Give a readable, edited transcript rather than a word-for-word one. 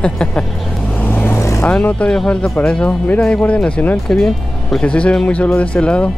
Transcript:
Ah, no, todavía falta para eso. Mira, hay Guardia Nacional, qué bien. Porque sí se ve muy solo de este lado.